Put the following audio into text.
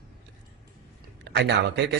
Anh nào mà cái